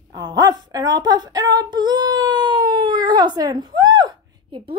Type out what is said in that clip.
I'll huff and I'll puff and I'll blow your house in. Woo! He blew.